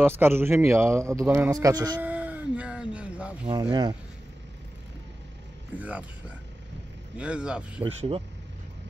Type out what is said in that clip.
Skarżył się mi, a do Damiana skaczesz. Nie, nie zawsze. No nie. Zawsze. Nie zawsze. Boisz się go?